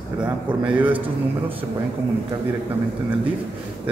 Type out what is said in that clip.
¿Verdad? Por medio de estos números se pueden comunicar directamente en el DIF.